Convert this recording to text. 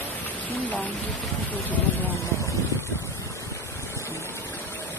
Yun lang, dito sa susi naglalaro.